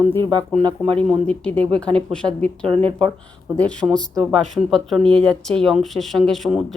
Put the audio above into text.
মন্দির বা কন্যাকুমারী মন্দিরটি দেখবো। এখানে প্রসাদ বিতরণের পর ওদের সমস্ত বাসনপত্র নিয়ে যাচ্ছে। এই অংশের সঙ্গে সমুদ্র।